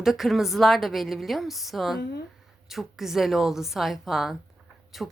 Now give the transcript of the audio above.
Burada kırmızılar da belli, biliyor musun? Hı hı. Çok güzel oldu sayfan. Çok.